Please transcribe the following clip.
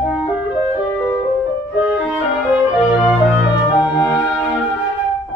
(no speech)